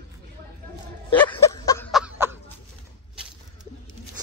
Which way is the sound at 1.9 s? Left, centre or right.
Centre.